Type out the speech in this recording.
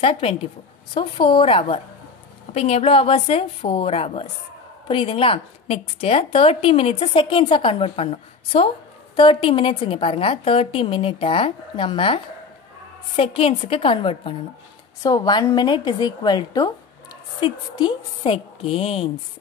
Are 24. So 4 hour. அப்போ இங்கே எவ்வளோ ஹவர்ஸு? 4 ஹவர்ஸ். புரியுதுங்களா? நெக்ஸ்ட்டு 30 மினிட்ஸை செகண்ட்ஸாக கன்வெர்ட் பண்ணணும். ஸோ 30 மினிட்ஸ் இங்கே பாருங்கள், 30 மினிட்டை நம்ம செகண்ட்ஸுக்கு கன்வெர்ட் பண்ணணும். So 1 minute is equal to 60 seconds.